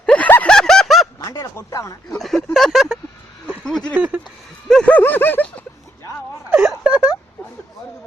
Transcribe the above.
மண்டையில கொட்டு அவனை.